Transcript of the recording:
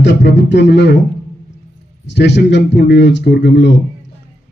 గత ప్రభుత్వంలో స్టేషన్ ఘన్పూర్ నియోజకవర్గంలో.